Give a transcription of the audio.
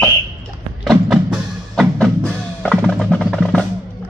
(no speech)